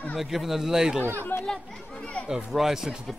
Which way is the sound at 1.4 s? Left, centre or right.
Centre.